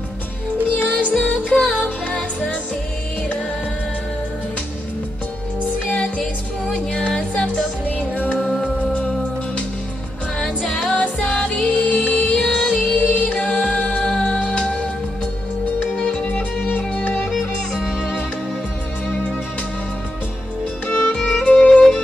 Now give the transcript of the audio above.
Nježno kao ples Lamfira, svijet ispunja sav toplinom, anđeo sa violinom.